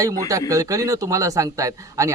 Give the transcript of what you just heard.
मोठ्या कळकळीनं तुम्हाला सांगतायत आणि.